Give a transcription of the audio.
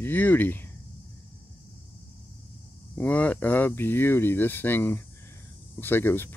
Beauty. What a beauty. This thing looks like it was